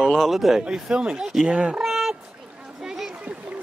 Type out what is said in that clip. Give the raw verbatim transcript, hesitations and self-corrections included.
Whole holiday. Are you filming? Yeah.